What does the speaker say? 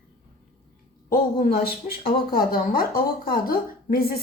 Olgunlaşmış avokadom var. Avokado mezesi.